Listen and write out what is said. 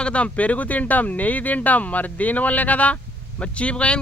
తాగుతాం, పెరుగు తింటాం, నెయ్యి తింటాం. మరి దీనివల్లే కదా మరి చీప్గా అయింది.